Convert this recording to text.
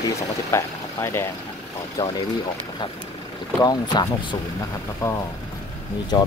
ปี 2018 นะครับ ป้ายแดงนะฮะถอดจอ Navi ออกนะครับ ติดกล้อง 360 นะครับ แล้วก็ มีจอ